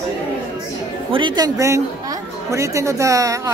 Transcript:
What do you think, Bing? Huh? What do you think of the